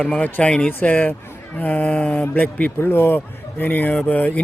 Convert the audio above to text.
Chinese, black people or any.